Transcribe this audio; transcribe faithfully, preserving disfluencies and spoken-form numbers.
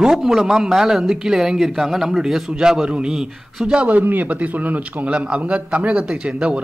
Rope மூலமா மேல இருந்து கீழே இறங்கி இருக்காங்க நம்மளுடைய சுஜா வருணி. சுஜா வருணியை பத்தி சொல்லணும்னு வச்சுக்கோங்களேன், அவங்க தமிழகத்தை சேர்ந்த ஒரு